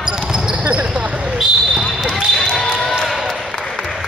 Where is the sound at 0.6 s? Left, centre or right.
Right.